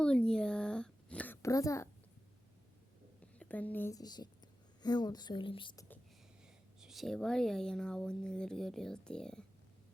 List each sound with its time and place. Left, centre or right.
0.0 s a sound: centre
3.3 s speech: centre
6.7 s speech: centre